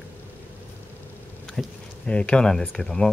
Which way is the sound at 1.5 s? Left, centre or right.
Left.